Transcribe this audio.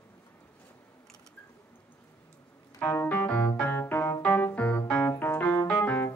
(no speech)